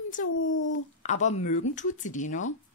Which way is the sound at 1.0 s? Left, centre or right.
Centre.